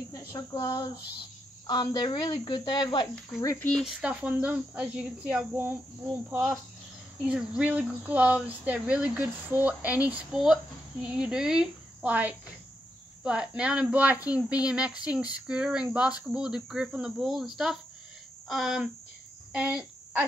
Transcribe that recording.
Signature gloves. They're really good. They have like grippy stuff on them. As you can see, I've worn past. These are really good gloves. They're really good for any sport you do, like mountain biking, BMXing, scootering, basketball, the grip on the ball and stuff. And I